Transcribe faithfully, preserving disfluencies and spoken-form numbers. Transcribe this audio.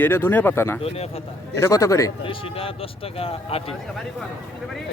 এটা ধনিয়া পাতা না? ধনিয়া পাতা। এটা কত করে? দেশিটা দশ টাকা আটি।